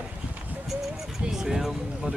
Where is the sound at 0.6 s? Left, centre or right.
Centre.